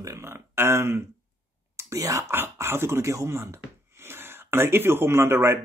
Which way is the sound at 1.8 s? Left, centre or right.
Right.